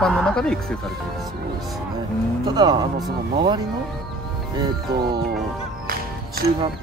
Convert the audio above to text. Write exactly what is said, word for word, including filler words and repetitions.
パンの中で育成されている。そうですね。ただあのその周りのえっと中学。